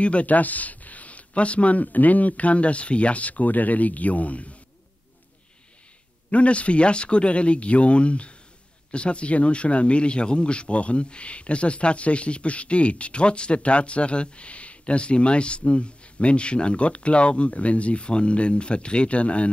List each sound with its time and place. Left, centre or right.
0.0 s speech: left
6.3 s speech: left